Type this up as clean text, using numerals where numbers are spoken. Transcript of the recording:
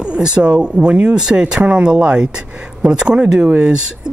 So when you say turn on the light, what it's going to do is